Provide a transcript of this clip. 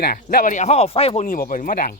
นะแล้ววันนี้เอาไฟพวกนี้บอกไปมาดัง